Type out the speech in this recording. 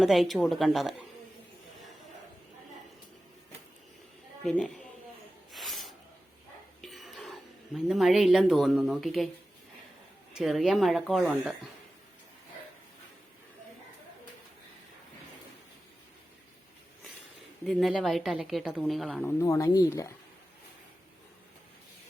തയ്ച്ചു കൊടുക്കേണ്ടത്. പിന്നെ ഇന്ന് മഴയില്ലെന്ന് തോന്നുന്നു. നോക്കിക്കേ, ചെറിയ മഴക്കോളുണ്ട്. ഇത് ഇന്നലെ വൈകിട്ട് അലക്കിയിട്ട തുണികളാണ്, ഒന്നും ഉണങ്ങിയില്ല.